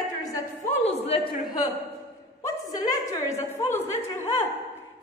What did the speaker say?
Letter that follows letter H. What is the letter that follows letter H?